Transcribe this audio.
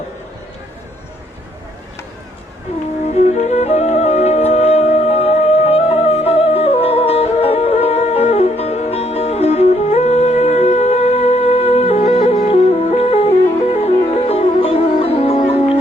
(no speech)